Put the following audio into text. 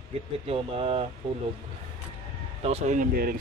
Bitbit nyo mahulog. Tapos ayun yung bearing.